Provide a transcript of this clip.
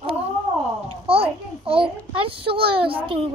Oh, I saw a stingray.